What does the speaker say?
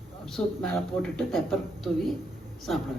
Soup மேலே போட்டுட்டு pepper தூவி சாப்பிட.